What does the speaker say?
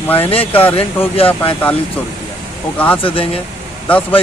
महीने का रेंट हो गया 4500 रुपया, वो कहाँ से देंगे? 10 बाई।